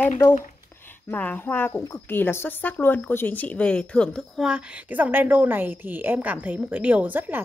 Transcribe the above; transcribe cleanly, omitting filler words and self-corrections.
Dendro mà hoa cũng cực kỳ là xuất sắc luôn. Cô chú anh chị về thưởng thức hoa. Cái dòng Dendro này thì em cảm thấy một cái điều rất là